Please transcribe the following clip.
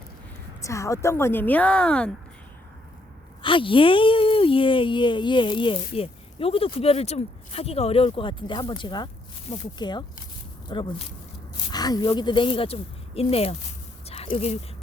자, 어떤 거냐면, 아, 예. 여기도 구별을 좀 하기가 어려울 것 같은데 한번 제가 한번 볼게요. 여러분. 아, 여기도 냉이가 좀 있네요. 자, 여기.